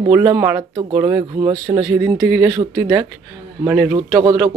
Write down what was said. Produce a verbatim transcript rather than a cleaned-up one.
বললাম মারাত্মক গরমে ঘুম আসছে না, সেদিন থেকে রিয়া সত্যি দেখ মানে রোদটা কতটা।